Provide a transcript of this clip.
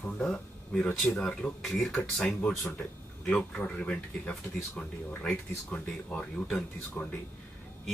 కాకుండా మీరు వచ్చే దారిలో clear cut sign boards ఉంటాయి. గ్లోబ్ ట్రాటర్ ఈవెంట్కి లెఫ్ట్ తీసుకోండి, are right తీసుకోండి, are you turn తీసుకోండి.